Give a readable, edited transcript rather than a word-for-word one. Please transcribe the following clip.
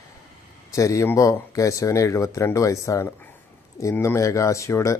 ചരിയുമ്പോൾ കേശവന് 72 വയസ്സാണ്. ഇന്നും ഏകാദശിയോട്